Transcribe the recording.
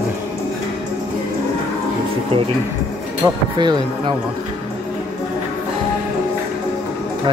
It's recording. Proper feeling it now, man.